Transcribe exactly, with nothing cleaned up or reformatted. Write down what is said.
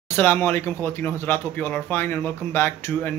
Assalamu alaikum khawateen hazrat, hope you all are fine and welcome back to